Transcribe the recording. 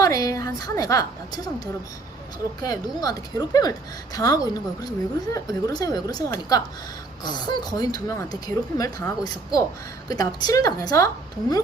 한 사내가 나체 상태로 막 이렇게 누군가한테 괴롭힘을 당하고 있는 거예요. 그래서 왜 그러세요? 왜 그러세요? 왜 그러세요? 하니까 큰 거인 두 명한테 괴롭힘을 당하고 있었고 그 납치를 당해서 동물.